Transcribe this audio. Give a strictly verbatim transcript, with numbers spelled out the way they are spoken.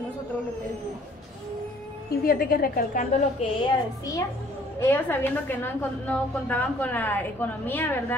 Nosotros le pedimos. Y fíjate que recalcando lo que ella decía, ellos sabiendo que no, no contaban con la economía, ¿verdad?